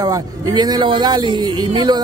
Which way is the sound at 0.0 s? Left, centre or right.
Centre.